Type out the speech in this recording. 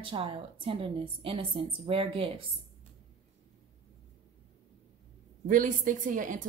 Child, tenderness, innocence, rare gifts. Really stick to your